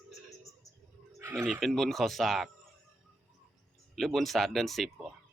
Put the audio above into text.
มื้อนี้เป็นบุญข้าวสาก หรือบุญสารทเดือน 10 บ่